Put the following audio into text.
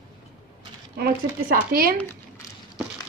أنا كسبت ساعتين.